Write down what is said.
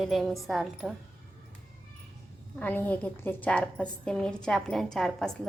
मी salt. आणि हे घेतले 4-5 ते मिरच्या आपल्या, 4-5.